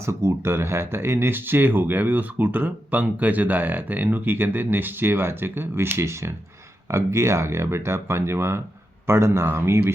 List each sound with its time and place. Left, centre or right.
0.0 s speech: right